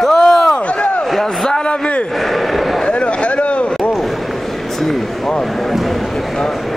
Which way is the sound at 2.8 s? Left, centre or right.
Left.